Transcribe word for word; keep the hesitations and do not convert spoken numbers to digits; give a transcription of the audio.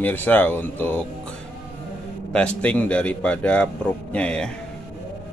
Pemirsa, untuk testing daripada probe-nya ya.